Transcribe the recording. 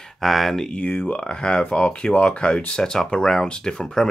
And you have our QR code set up around different premises.